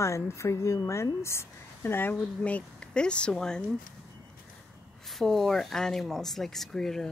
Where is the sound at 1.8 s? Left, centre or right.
Left.